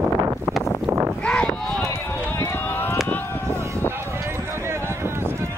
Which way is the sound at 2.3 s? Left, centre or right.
Left.